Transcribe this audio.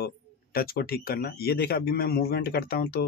Touch को ठीक करना। ये देखिए अभी मैं मूवमेंट करता हूँ तो।